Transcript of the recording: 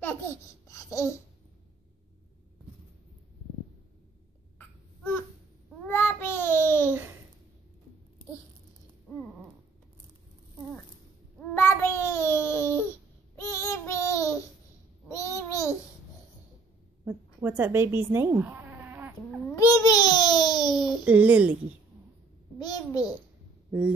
Daddy, Daddy. Bobby. Bobby. Baby. Baby. What's that baby's name? Baby. Lily. Baby.